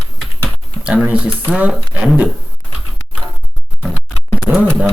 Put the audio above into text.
Analysis and 그 다음에.